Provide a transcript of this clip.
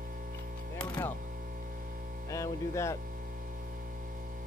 There we go. And we do that.